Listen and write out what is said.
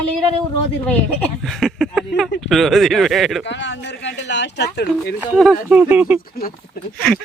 Leader రోజు 27. రోజు 27. కానీ అందరికంటే లాస్ట్ వస్తాడు, వెనుక.